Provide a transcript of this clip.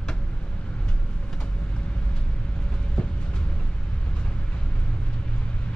(no speech)